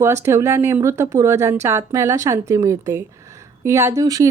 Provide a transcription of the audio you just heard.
उपवास ठेवल्याने मृत पूर्वजांच्या आत्म्याला शांती मिळते. या दिवशी.